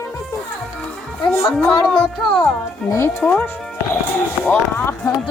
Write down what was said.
Anne bak karnator. Ne tor? Aa,